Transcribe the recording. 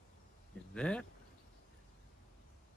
Is there.